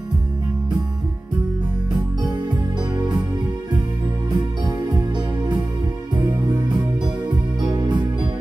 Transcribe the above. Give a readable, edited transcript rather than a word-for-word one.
(no speech)